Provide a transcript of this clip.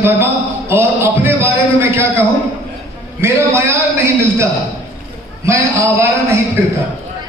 वर्मा। और अपने बारे में मैं क्या कहूं, मेरा मयार नहीं मिलता, मैं आवारा नहीं फिरता।